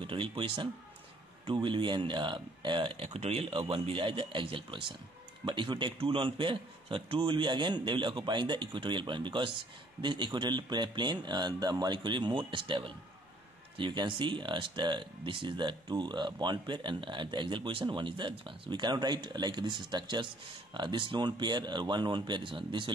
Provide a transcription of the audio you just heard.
Equatorial position, 2 will be an equatorial, or 1 will be at the axial position. But if you take two lone pair, so 2 will be again, they will occupy the equatorial plane, because this equatorial plane, the molecule is more stable. So you can see this is the two bond pair, and at the axial position one is the this one. So we cannot write like these structures, this lone pair, one lone pair, this one. This will